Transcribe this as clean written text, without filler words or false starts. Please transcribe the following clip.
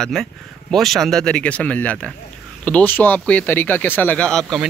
में बहुत शानदार तरीके से मिल जाता है। तो दोस्तों आपको ये तरीका कैसा लगा आप कमेंट।